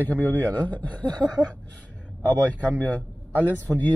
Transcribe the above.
Millionär, ne? Aber ich kann mir alles von jedem